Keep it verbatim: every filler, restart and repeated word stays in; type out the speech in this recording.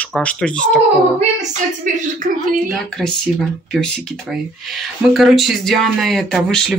А что здесь такого? О, это все теперь же комплимент. Да, красиво, песики твои. Мы, короче, с Дианой это вышли.